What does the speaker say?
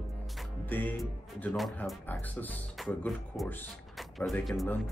They do not have access to a good course where they can learn.